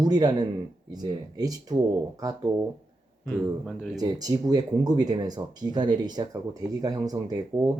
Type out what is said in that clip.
물이라는 이제 H2O가 또 그 만들어지고. 이제 지구에 공급이 되면서 비가 내리기 시작하고 대기가 형성되고.